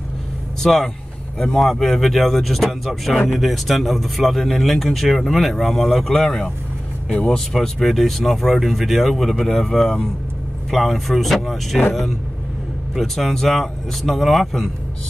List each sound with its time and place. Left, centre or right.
0.6 s speech: centre
7.1 s speech: left
7.3 s speech: centre
12.9 s speech: centre